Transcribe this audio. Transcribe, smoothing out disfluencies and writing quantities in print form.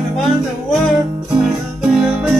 Find the world.